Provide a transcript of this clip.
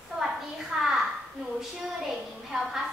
สวัสดีค่ะ หนูชื่อเด็กหญิงแพรวพัฒน์